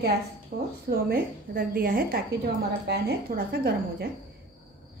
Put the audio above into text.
Gas को slow में रख दिया है ताकि जो हमारा पैन है थोड़ा सा गर्म हो जाए।